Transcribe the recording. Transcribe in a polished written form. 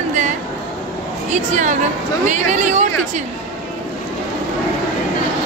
De. İç yavrum. Meyveli yoğurt için.